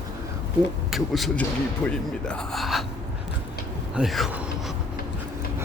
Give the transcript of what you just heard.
오, 교구서적이 보입니다. 아이고.